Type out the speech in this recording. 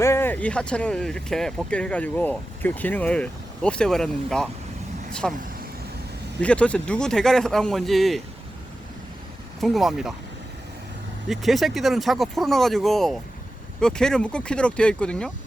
왜 이 하천을 이렇게 복개를 해가지고 그 기능을 없애버렸는가? 참 이게 도대체 누구 대가리에서 나온 건지 궁금합니다. 이 개새끼들은 자꾸 풀어놔가지고 그 개를 묶어 키도록 되어 있거든요.